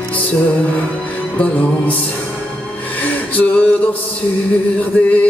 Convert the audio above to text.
Se balance. Je dors sur des.